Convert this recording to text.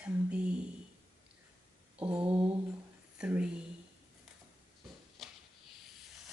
Can be all three.